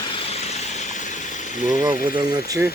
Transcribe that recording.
뭐가 고장났지?